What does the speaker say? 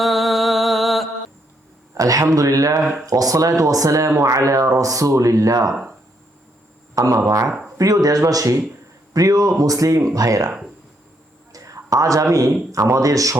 আলহামদুলিল্লাহ ওয়াসসালাতু ওয়াসসালামু আলা রাসূলিল্লাহ, আম্মা বা'দ। প্রিয় দেশবাসী, প্রিয় মুসলিম ভাইয়েরা, আজ আমি আমাদের।